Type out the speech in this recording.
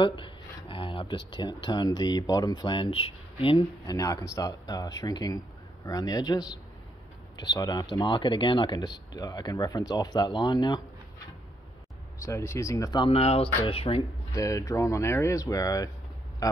It, and I've just turned the bottom flange in, and now I can start shrinking around the edges, just so I don't have to mark it again. I can reference off that line now. So just using the thumbnails to shrink the drawn on areas where I